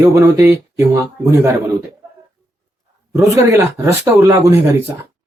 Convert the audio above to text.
देव बनवते किंवा गुन्हेगार बनवते. रोजगार गेला, रस्ता उरला गुन्हेगारीचा.